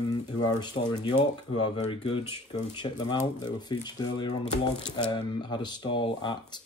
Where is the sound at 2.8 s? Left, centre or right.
Centre.